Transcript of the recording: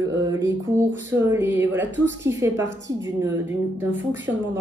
Les courses, voilà, tout ce qui fait partie d'un fonctionnement.